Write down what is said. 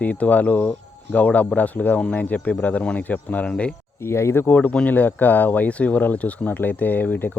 సీతువాలు గౌడ అబ్రాసులుగా ఉన్నాయని చెప్పి బ్రదర్ మనకి చెప్తున్నారండి. ఈ 5 కోడి పుంజుల యొక్క వయసు వివరాలు చూసుకున్నట్లయితే వీటి యొక్క